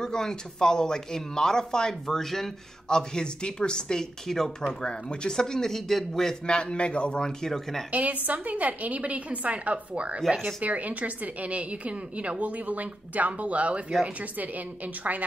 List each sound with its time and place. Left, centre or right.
0.0 s speech: centre
6.4 s a man's voice: left
7.4 s speech: centre
7.9 s a woman's voice: right